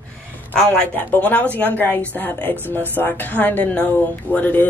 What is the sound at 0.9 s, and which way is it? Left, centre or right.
Speech, left.